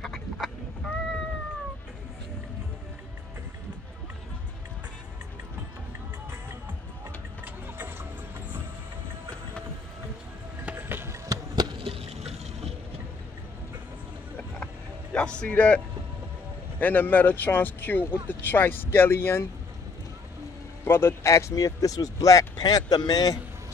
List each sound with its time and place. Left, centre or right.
0.0 s duck: centre
7.4 s music: right
10.8 s music: right
11.2 s a sound: right
15.1 s a man's voice: centre
16.8 s speech: left
20.8 s speech: left